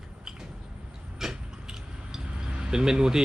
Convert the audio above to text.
เป็นเมนูที่